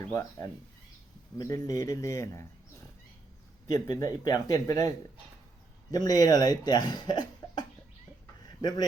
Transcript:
ว่าอัน ไม่ได้เลได้เลนะ เปลี่ยนเป็นได้อีแปงเต้นไปได้ เดมเลอะไรแต่ เดมเล